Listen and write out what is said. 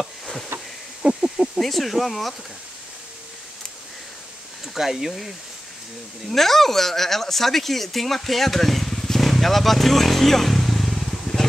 Nem sujou a moto, cara. Tu caiu e... Não, ela sabe que tem uma pedra ali. Ela bateu aqui, ó.